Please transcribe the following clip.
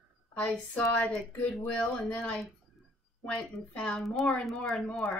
I saw it at Goodwill, and then I went and found more and more and more.